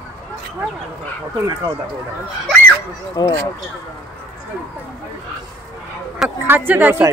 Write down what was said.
খাচ্ছে দেখি।